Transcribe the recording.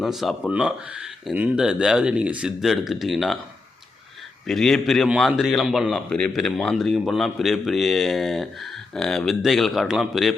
தான் சாப்பிட்ணும். இந்த தேவதையை நீங்கள் சித்து எடுத்துட்டிங்கன்னா பெரிய பெரிய மாந்திரிகம் பண்ணலாம், பெரிய பெரிய மாந்திரிகம் பண்ணலாம், பெரிய பெரிய வித்தைகள் காட்டலாம், பெரிய.